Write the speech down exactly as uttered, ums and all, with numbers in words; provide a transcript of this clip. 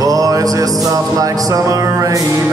Voice is soft like summer rain.